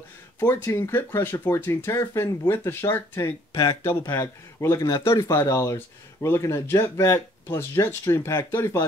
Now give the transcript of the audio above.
14, Crypt Crusher 14, Terrafin with the Shark Tank pack, double pack. We're looking at $35. We're looking at Jet Vac plus Jetstream pack, $35.